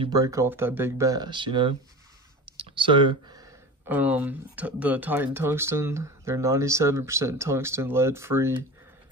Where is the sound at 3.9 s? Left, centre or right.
Centre.